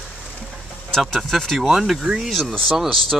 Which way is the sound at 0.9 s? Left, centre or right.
Centre.